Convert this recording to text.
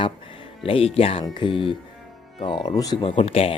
และอีกอย่างคือ ก็รู้สึกเหมือนคนแก่